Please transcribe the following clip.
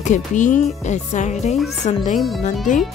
It could be a Saturday, Sunday, Monday.